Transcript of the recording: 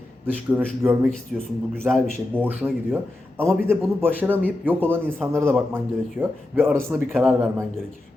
Dış görünüşü görmek istiyorsun. Bu güzel bir şey. Bu hoşuna gidiyor. Ama bir de bunu başaramayıp yok olan insanlara da bakman gerekiyor. Ve arasında bir karar vermen gerekir.